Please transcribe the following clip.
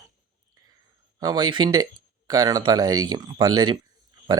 ആ വൈഫിന്റെ കാരണത്താലായിരിക്കും പലരും.